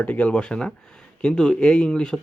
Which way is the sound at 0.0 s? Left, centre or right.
Centre.